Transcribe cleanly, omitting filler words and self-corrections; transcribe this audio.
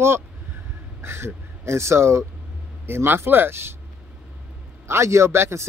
Walk? And so, in my flesh, I yelled back and said,